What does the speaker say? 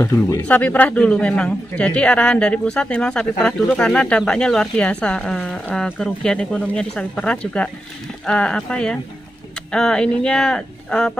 Dulu, Bu, ya? Sapi perah dulu memang. Jadi arahan dari pusat memang sapi perah dulu karena dampaknya luar biasa, kerugian ekonominya di sapi perah juga, apa ya, ininya apa.